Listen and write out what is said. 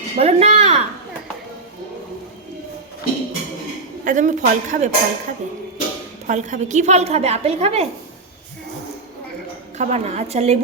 বলো না। আর তুমি ফল খাবে? ফল খাবে? ফল খাবে? কি ফল খাবে? আপেল খাবে? খাবা না? আচ্ছা, লেবু।